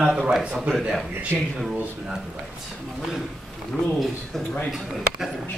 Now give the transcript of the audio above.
Not the rights, I'll put it that way. You're changing the rules, but not the rights. Now, wait a minute. The rules and rights are different.